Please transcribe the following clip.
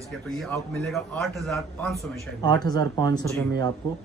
तो ये आपको मिलेगा 8,500 में शायद। 8,500 रुपये में आपको।